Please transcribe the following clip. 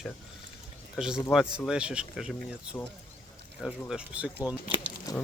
Каже, за 20 лишиш, каже мені цю. Кажу, лишу секунду.